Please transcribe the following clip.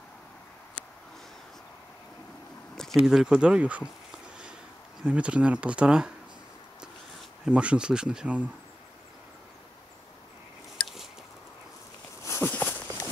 Так я недалеко от дороги ушел. Километр, наверное, полтора. И машин слышно все равно.